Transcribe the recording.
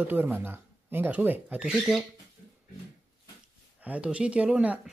Tu hermana. Venga, sube, a tu sitio. A tu sitio, Luna.